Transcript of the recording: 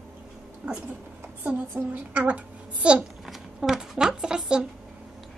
Господи, 7 найти не может. А, вот, 7. Вот, да, цифра 7.